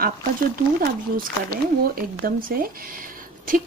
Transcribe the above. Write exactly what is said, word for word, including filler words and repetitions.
आपका जो दूध आप यूज़ कर रहे हैं वो एकदम से थिक।